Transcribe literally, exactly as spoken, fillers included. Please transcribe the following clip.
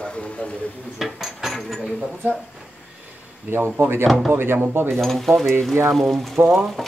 Intanto le puso, quello che io da pusare. Vediamo un po', vediamo un po', vediamo un po', vediamo un po', vediamo un po'.